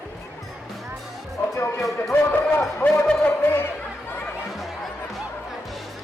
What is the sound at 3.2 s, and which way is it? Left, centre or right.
Music, left.